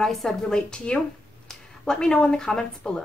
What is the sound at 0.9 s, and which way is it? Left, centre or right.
Speech, left.